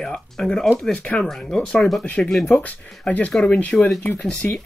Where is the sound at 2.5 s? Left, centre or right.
Left.